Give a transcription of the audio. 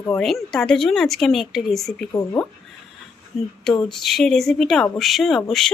করেন, তাদের জন্য আজকে আমি একটা রেসিপি করব। তো সেই রেসিপিটা অবশ্যই অবশ্যই।